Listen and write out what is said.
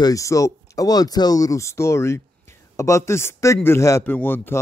Okay, so I want to tell a little story about this thing that happened one time.